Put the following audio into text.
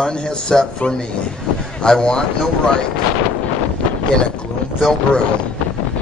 Has set for me. I want no right in a gloom-filled room.